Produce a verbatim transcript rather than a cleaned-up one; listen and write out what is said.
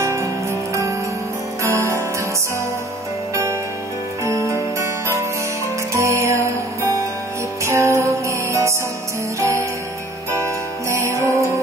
없는 것 같아서 음, 그대여 이 평행선들에 내.